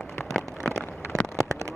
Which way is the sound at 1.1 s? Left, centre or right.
Left.